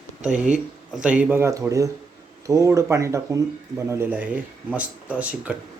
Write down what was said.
आता ही बघा, थोडं थोडं पाणी टाकून बनवलेलं आहे. मस्त अशी घट्ट.